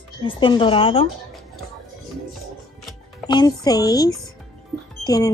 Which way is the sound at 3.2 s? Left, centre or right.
Centre.